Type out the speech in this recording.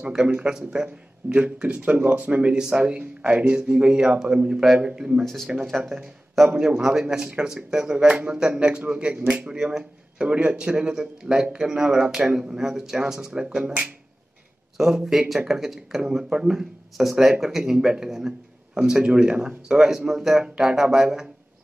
में कमेंट कर सकते हैं। डिस्क्रिप्शन बॉक्स में मेरी सारी आईडीज़ दी गई है, आप अगर मुझे प्राइवेटली मैसेज करना चाहते हैं तो आप मुझे वहाँ भी मैसेज कर सकते हैं। तो गाइस मिलते हैं नेक्स्ट वीडियो के नेक्स्ट वीडियो में। तो वीडियो अच्छी लगे तो लाइक करना, अगर आप चैनल पर नए हो तो चैनल सब्सक्राइब करना। सो फेक चक्कर के चक्कर में मत पड़ना, सब्सक्राइब करके यहीं बैठे रहना, हमसे जुड़ जाना। सो गाइस मिलते हैं, tata bye bye.